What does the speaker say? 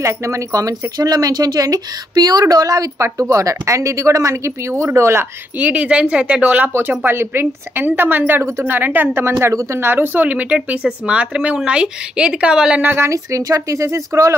Like నెంబర్ని comment సెక్షన్లో mention చేయండి. ప్యూర్ డోలా విత్ పట్టు బార్డర్. అండ్ ఇది కూడా మనకి ప్యూర్ డోలా. ఈ డిజైన్స్ అయితే డోలా పోచంపల్లి ప్రింట్స్ ఎంతమంది అడుగుతున్నారంటే అంతమంది అడుగుతున్నారు. So limited pieces మాత్రమే ఉన్నాయి. ఏది కావాలన్నా కానీ స్క్రీన్ షాట్ తీసేసి స్క్రోల్.